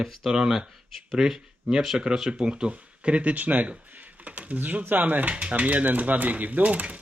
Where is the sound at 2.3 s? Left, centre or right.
Right.